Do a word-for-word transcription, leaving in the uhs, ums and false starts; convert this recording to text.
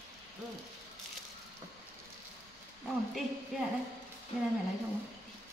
Ừ. Đâu rồi, đi, đi lại đây. Đi đây mẹ lấy cho uống.